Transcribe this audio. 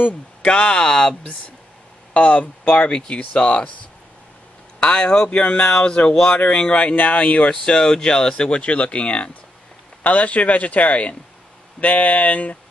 Gobs of barbecue sauce. I hope your mouths are watering right now and you are so jealous of what you're looking at. Unless you're vegetarian, then